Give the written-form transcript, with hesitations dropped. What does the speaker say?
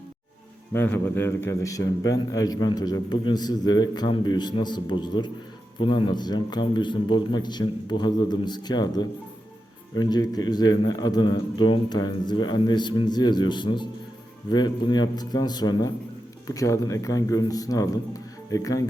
Merhaba değerli kardeşlerim, ben Ercüment Hoca. Bugün sizlere kan büyüsü nasıl bozulur bunu anlatacağım. Kan büyüsünü bozmak için bu hazırladığımız kağıdı öncelikle üzerine adını, doğum tarihinizi ve anne isminizi yazıyorsunuz. Ve bunu yaptıktan sonra bu kağıdın ekran görüntüsünü alın. Ekran